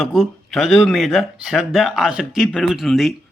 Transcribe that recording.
చదువు మీద శ్రద్ధ, ఆసక్తి పెరుగుతుంది.